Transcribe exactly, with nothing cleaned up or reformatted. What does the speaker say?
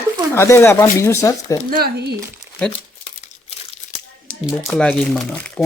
હા, તે આપણને બીજું સર્ચ કર. નહીં. હેટ. ભૂખ લાગી મને.